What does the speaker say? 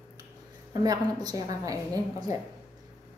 Mamaya ko na po siya kakainin kasi.